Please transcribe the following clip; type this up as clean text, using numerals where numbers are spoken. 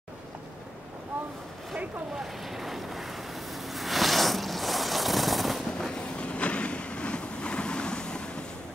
Take a left.